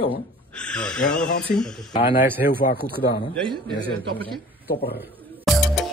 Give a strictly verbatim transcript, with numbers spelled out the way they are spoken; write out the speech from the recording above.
Hoor. Ja, we gaan het zien. Ja, en hij heeft het heel vaak goed gedaan, hè? Deze? Deze toppertje? Topper.